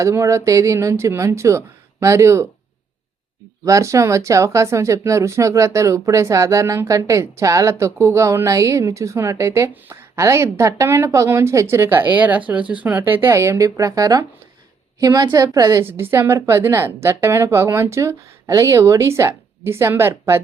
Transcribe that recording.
13వ తేదీ నుంచి మంచు మరియు వర్షం వచ్చే అవకాశం చెప్తున్నారు. ఉష్ణోగ్రతలు ఇప్పుడే సాధారణం కంటే చాలా తక్కువగా ఉన్నాయి మీరు చూసుకున్నట్టయితే. అలాగే దట్టమైన పొగమంచు హెచ్చరిక ఏ రాష్ట్రాల్లో చూసుకున్నట్టయితే ఐఎండి ప్రకారం హిమాచల్ ప్రదేశ్ డిసెంబర్ 10న దట్టమైన పొగమంచు, అలాగే ఒడిశా డిసెంబర్ 10.